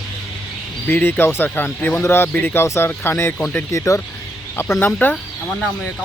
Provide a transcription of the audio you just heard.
BD কাউসার খান। প্রিয় বন্ধুরা, BD কাউসার খানের কন্টেন্ট ক্রিয়েটর। আপনার নামটা? আমার নাম।